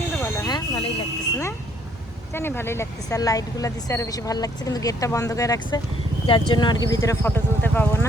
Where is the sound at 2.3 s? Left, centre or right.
Centre.